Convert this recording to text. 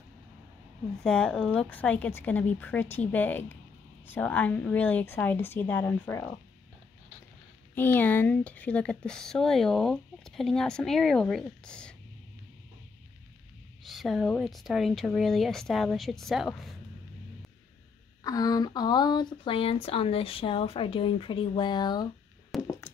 that looks like it's going to be pretty big. So I'm really excited to see that unfurl. And if you look at the soil, it's putting out some aerial roots. So it's starting to really establish itself. All the plants on this shelf are doing pretty well.